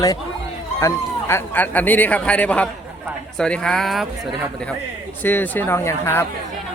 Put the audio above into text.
เลย อันนี้ดีครับไทยได้ปะครับ สวัสดีครับ สวัสดีครับ สวัสดีครับ ชื่อน้องยังครับ